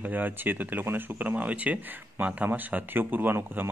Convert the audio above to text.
રહ્યા છે, તો તે લોકોને શું કરવામાં આવે છે? માથામાં સાથીઓ પૂરવાનું કહેવામાં.